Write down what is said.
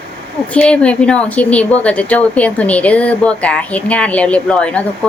โอเคพ่อแม่พี่น้อง คลิปนี้บัวก็จะจบไว้เพียงเท่านี้เด้อ บัวกะเฮ็ดงานแล้วเรียบร้อยเนาะทุกค